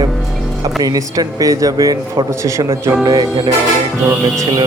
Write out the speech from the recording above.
আপনি ইনস্ট্যান্ট পেয়ে যাবেন ফটো সেশনের জন্য। এখানে অনেক ধরনের ছেলেরা।